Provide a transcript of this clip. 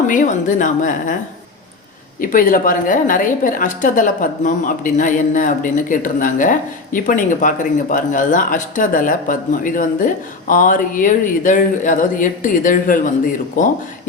எல்லாமே வந்து நாம் இப்போ இதில் பாருங்கள், நிறைய பேர் அஷ்டதள பத்மம் அப்படின்னா என்ன அப்படின்னு கேட்டிருந்தாங்க. இப்போ நீங்கள் பார்க்குறீங்க பாருங்கள், அதுதான் அஷ்டதள பத்மம். இது வந்து 6 7 இதழ், அதாவது 8 இதழ்கள் வந்து இருக்கும்.